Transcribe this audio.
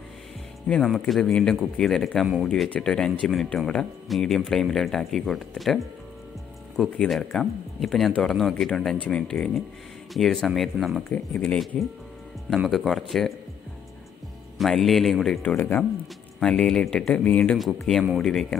ഇനി നമുക്കിത് വീണ്ടും കുക്ക് ചെയ്തെടുക്കാം. മൂടി വെച്ചിട്ട് ഒരു 5 മിനിറ്റും കൂടെ മീഡിയം ഫ്ലെയിമിലോട്ടാക്കി കൊടുത്തിട്ട് കുക്ക് ചെയ്തെടുക്കാം. ഇപ്പം ഞാൻ തുറന്ന് നോക്കിയിട്ടുണ്ട് 5 മിനിറ്റ് കഴിഞ്ഞ്. ഈ ഒരു സമയത്ത് നമുക്ക് ഇതിലേക്ക് കുറച്ച് മല്ലിയിലയും കൂടെ ഇട്ട് കൊടുക്കാം. മല്ലിയില ഇട്ടിട്ട് വീണ്ടും കുക്ക് ചെയ്യാൻ മൂടി വെക്കണം.